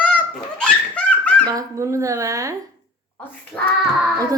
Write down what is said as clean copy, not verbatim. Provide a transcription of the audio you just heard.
Bak bunu da ver. Aslan. O da